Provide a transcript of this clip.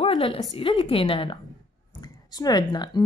على الأسئلة اللي كاينه هنا. شنو عندنا؟